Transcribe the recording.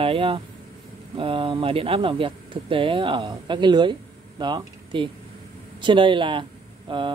Cái mà điện áp làm việc thực tế ở các cái lưới đó. Thì trên đây là.